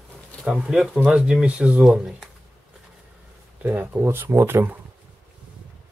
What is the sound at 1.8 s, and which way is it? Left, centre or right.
Speech, centre.